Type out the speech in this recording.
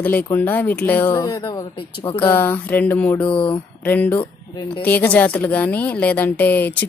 వదిలేయకుండా వీటిలో ఒక 2-3 తీగ జాతులు కానీ లేదంటే.